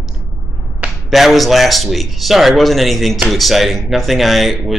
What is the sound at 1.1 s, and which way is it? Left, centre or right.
Speech, centre.